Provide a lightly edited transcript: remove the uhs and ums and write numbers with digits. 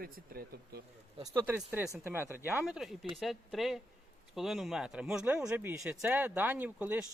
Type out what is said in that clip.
33, тобто 133 см діаметру і 53,5 метри. Можливо, вже більше. Це дані, коли.